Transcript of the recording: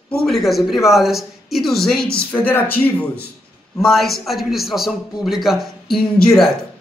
Públicas e privadas e dos entes federativos, mais administração pública indireta.